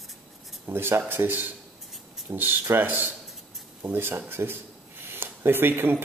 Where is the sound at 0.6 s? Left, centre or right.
Right.